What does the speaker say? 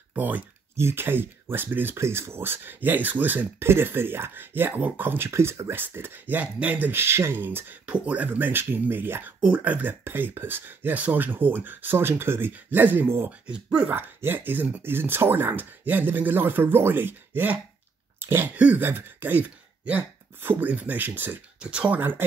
By UK West Midlands Police Force. Yeah, it's worse than paedophilia. Yeah, I want Coventry Police arrested. Yeah, named and shamed. Put all over mainstream media, all over the papers. Yeah, Sergeant Horton, Sergeant Kirby, Leslie Moore, his brother. Yeah, is in Thailand. Yeah, living a life for Riley. Yeah, who they've gave, yeah, football information to Thailand.